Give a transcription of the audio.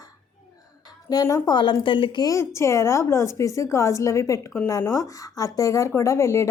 నేను పోలం తల్లికి చీర, బ్లౌజ్ పీసు, గాజులు అవి పెట్టుకున్నాను. అత్తయ్య గారు కూడా వెళ్ళి.